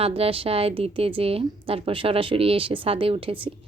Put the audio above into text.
মাদ্রাসায় দিতে যেয়ে তারপর সরাসরি এসে ছাদে উঠেছি।